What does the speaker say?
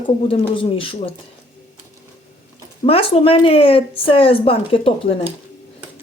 Будемо розмішувати. Масло в мене це з банки топлене.